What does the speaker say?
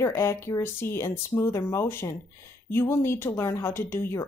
Accuracy and smoother motion, you will need to learn how to do your